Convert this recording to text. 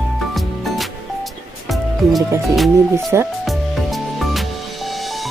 Mau dikasih ini bisa.